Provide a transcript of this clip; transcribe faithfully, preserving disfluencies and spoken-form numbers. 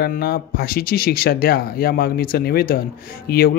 फाशीची शिक्षा द्या या मागणीचं निवेदन येवला.